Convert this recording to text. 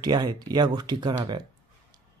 आहेत या गोष्टी कराव्यात.